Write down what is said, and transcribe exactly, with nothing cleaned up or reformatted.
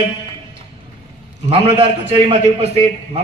મામલતદાર કચેરીમાંથી ઉપસ્થિત.